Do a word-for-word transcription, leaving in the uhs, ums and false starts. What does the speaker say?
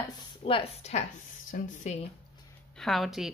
Let's, let's test and see how deep.